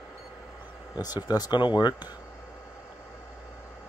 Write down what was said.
Let's see if that's gonna work.